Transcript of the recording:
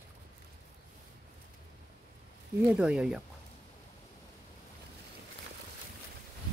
위에도 열렸고.